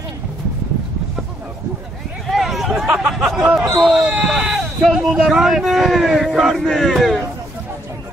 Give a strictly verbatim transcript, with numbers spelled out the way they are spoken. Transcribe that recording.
O kurwa! Ksiądz mu na Karny! Karny!